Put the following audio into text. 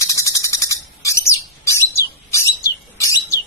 (no speech)